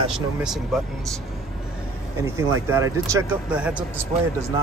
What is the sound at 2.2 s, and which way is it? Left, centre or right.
Speech, centre.